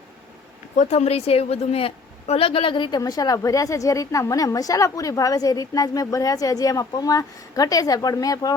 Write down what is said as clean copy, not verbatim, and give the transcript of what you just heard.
કોથમરી છે, એવું બધું મેં અલગ અલગ રીતે મસાલા ભર્યા છે. જે રીતના મને મસાલા પૂરી ભાવે છે એ રીતના જ મેં ભર્યા છે. હજી એમાં પૌવા ઘટે છે, પણ મેં.